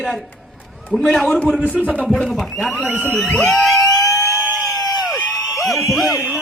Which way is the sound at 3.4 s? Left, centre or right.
Centre.